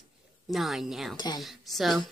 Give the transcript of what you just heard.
9 now. 10. So.